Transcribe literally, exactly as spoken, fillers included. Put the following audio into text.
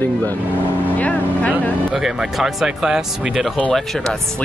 Then. Yeah, kinda. Okay, my cog sci class, we did a whole lecture about sleep.